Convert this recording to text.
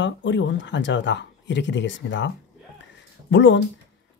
어려운 한자어다. 이렇게 되겠습니다. 물론